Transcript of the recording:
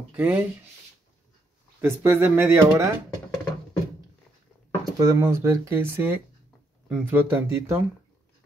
Ok. Después de media hora, pues podemos ver que se infló tantito.